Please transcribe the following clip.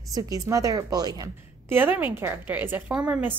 Sookie's mother bully him. The other main character is a former Miss